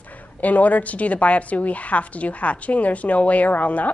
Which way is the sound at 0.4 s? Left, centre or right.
Left.